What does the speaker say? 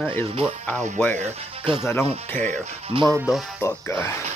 Is what I wear, 'cause I don't care, motherfucker.